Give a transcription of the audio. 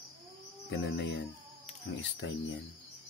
Ganun na yan. Ang style niyan.